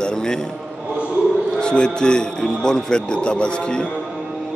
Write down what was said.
Armées, souhaiter une bonne fête de Tabaski.